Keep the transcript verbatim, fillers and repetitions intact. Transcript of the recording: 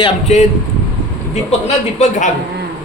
आमचे दीपक ना, दीपक घाग.